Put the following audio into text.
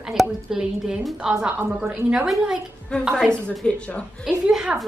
And it was bleeding. I was like, oh my god. And you know when like her face was a picture. If you have